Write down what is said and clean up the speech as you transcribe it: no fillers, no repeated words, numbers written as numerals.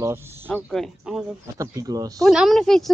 Loss. Okay. What a big loss. Come on, I'm gonna fetch.